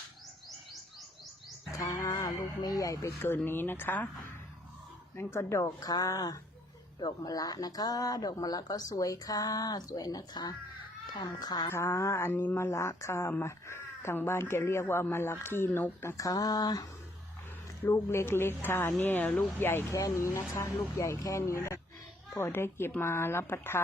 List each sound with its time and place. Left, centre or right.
1.7 s a sound: left
2.6 s speech: left
3.2 s speech: left
5.1 s speech: left
5.9 s a woman's voice: left
11.7 s speech: left
16.1 s speech: left
17.8 s speech: left
19.9 s speech: left